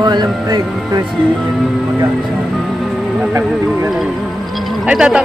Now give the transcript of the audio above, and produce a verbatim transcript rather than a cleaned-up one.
Alam pre kung kasi mag-ano sa Ay, tatak.